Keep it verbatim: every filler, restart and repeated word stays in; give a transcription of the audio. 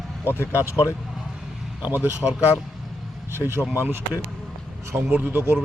পথে কাজ করে। আমাদের সরকার সেই সব মানুষকে সংবর্ধিত করবে।